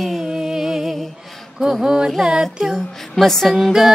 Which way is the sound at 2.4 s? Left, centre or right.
Centre.